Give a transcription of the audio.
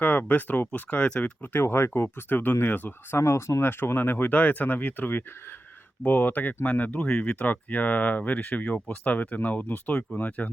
Швидко опускається, відкрутив гайку, опустив донизу. Саме основне, що вона не гойдається на вітрові, бо так як в мене другий вітрак, я вирішив його поставити на одну стойку, натягнути.